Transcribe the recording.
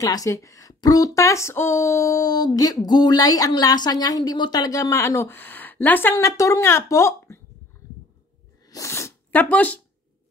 klase? Prutas o gulay ang lasa niya. Hindi mo talaga maano. Lasang natur nga po. Tapos,